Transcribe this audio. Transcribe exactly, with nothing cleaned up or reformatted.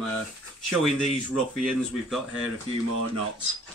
Uh, showing these ruffians we've got here a few more knots.